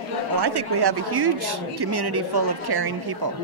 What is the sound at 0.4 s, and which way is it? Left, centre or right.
A woman's voice, right.